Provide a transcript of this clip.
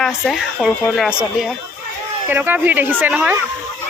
আছে সৰু সৰু ল'ৰা ছোৱালী। কেনেকুৱা ভিৰ দেখিছে নহয়।